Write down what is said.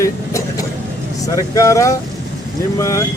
ಸರ್ಕಾರ ನಿಮ್ಮ.